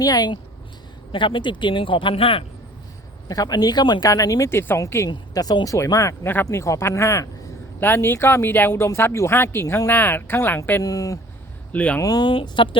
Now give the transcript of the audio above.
นี้เอง นะครับ ไม่ติดกิ่งหนึ่งขอ1,500นะครับ อันนี้ก็เหมือนกันอันนี้ไม่ติด2กิ่งแต่ทรงสวยมากนะครับ นี่ขอ1,500และอันนี้ก็มีแดงอุดมทรัพย์อยู่5กิ่งข้างหน้าข้างหลังเป็น เหลืองซับเจ